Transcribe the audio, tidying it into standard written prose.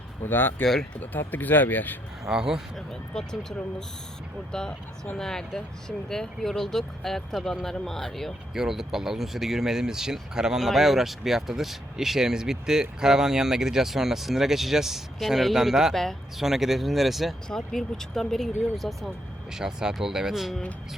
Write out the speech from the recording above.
Bu da göl. Bu da tatlı güzel bir yer. Ahu. Evet, Batum turumuz burada sona erdi. Şimdi yorulduk. Ayak tabanlarım ağrıyor. Yorulduk vallahi, uzun süredir yürümediğimiz için karavanla bayağı uğraştık bir haftadır. İşlerimiz bitti. Karavanın yanına gideceğiz, sonra sınıra geçeceğiz. Sınırdan Gene iyi yürüdük da be. sonraki hedefimiz neresi? Saat 1.30'dan beri yürüyoruz Hasan. 5-6 saat oldu, evet.